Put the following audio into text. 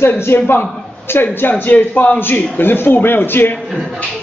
正先放，正这样接放上去，可是负没有接。